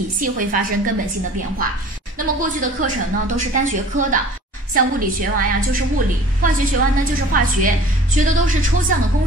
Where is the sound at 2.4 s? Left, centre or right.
Right.